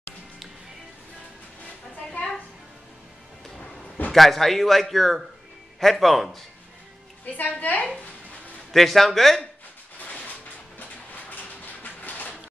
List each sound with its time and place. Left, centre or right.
4.1 s a man's voice: centre
7.3 s a woman's voice: left
8.7 s a man's voice: centre
10.8 s a sound: left